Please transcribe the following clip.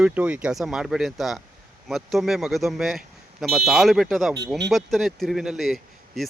ದಯವಿಟ್ಟು ಈ ಕೆಲಸ ಮಾಡಬೇಡಿ ಅಂತ ಮತ್ತೊಮ್ಮೆ ಮಗದೊಮ್ಮೆ ನಮ್ಮ ತಾಳುಬೆಟ್ಟದ 9ನೇ ತಿರುವಿನಲ್ಲಿ ಈ.